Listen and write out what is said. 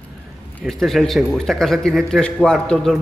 Este es el segundo. Esta casa tiene 3 cuartos, 2